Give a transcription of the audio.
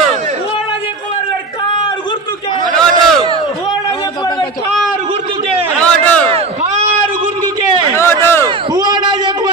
పువ్వాడ అజయ్ కుమార్ గారి కారు గుర్తుకే. పువ్వాడ అజయ్ కుమార్ గారి కారు గుర్తుకే. కారు గుర్తుకే. పువ్వాడ అజయ్ కుమార్.